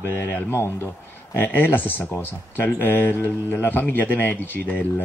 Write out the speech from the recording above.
Vedere al mondo. È la stessa cosa, cioè, la famiglia dei Medici del